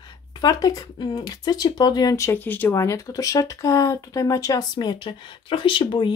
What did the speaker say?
W czwartek chcecie podjąć jakieś działania, tylko troszeczkę tutaj macie as mieczy. Trochę się boicie.